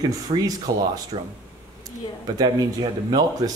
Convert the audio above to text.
Can freeze colostrum. Yeah. But that means you had to milk this.